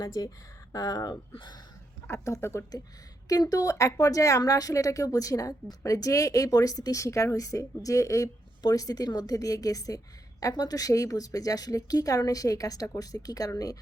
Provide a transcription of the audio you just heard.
যে আত্মহত্যা করতে। কিন্তু এক পর্যায়ে আমরা আসলে এটা কেউ বুঝি না। মানে যে এই পরিস্থিতির শিকার হয়েছে, যে এই পরিস্থিতির মধ্যে দিয়ে গেছে, একমাত্র সেই বুঝবে যে আসলে কি কারণে সে এই কাজটা করছে, কি কারণে।